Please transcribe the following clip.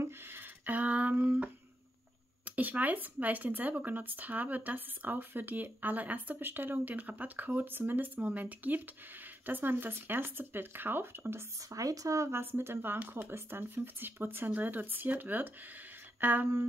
Ich weiß, weil ich den selber genutzt habe, dass es auch für die allererste Bestellung den Rabattcode zumindest im Moment gibt, dass man das erste Bild kauft und das zweite, was mit im Warenkorb ist, dann 50% reduziert wird.